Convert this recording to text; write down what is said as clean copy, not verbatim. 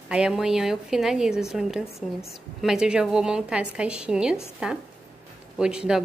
Aí amanhã eu finalizo as lembrancinhas. Mas eu já vou montar as caixinhas, tá? Vou desdobrar.